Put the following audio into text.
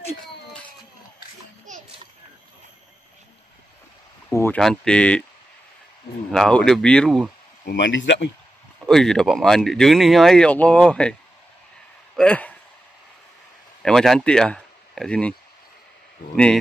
Oh, cantik. Laut dia biru. Oh, mandi sedap ni. Oi, dapat mandi. Jernih air, Allah. Memang cantik lah kat sini. Ni.